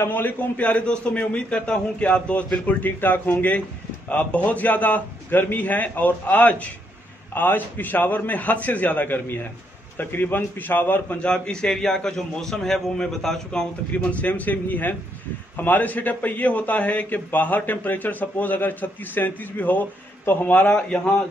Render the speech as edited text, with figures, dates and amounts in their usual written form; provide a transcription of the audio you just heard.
अस्सलामुअलैकुम प्यारे दोस्तों, मैं उम्मीद करता हूं कि आप दोस्त बिल्कुल ठीक ठाक होंगे। बहुत ज़्यादा गर्मी है और आज पेशावर में हद से ज़्यादा गर्मी है। तकरीबन पेशावर, पंजाब इस एरिया का जो मौसम है वो मैं बता चुका हूं, तकरीबन सेम सेम ही है। हमारे सेटअप पर यह होता है कि बाहर टेम्परेचर सपोज़ अगर 36-37 भी हो तो हमारा यहाँ।